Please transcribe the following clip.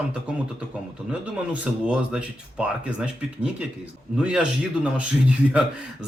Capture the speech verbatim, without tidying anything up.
Такому-то, такому-то. Ну, я думаю, ну село, значить, в парки, значить, пікнік якийсь. Ну я ж їду на машині, я.